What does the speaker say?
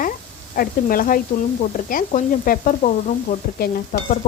அடுத்து மிளகாய் தூளும் போட்டிருக்கேன். கொஞ்சம் பெப்பர் பவுடரும் போட்டிருக்கேங்க. பெப்பர்.